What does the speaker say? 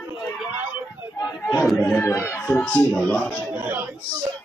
Carried by number 13, Elijah Adams.